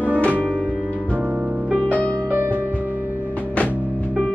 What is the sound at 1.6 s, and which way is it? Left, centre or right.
Music, right.